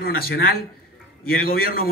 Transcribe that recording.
Nacional y el gobierno.